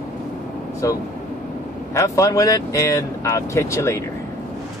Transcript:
So have fun with it, and I'll catch you later.